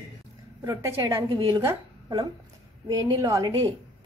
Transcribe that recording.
రొట్టె చేయడానికి వీలుగా మనం వేడి నీళ్ళు ఆల్రెడీ